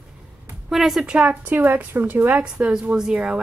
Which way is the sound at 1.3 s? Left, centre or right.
Right.